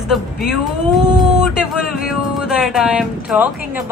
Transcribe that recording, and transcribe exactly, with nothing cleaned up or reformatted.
The beautiful view that I am talking about.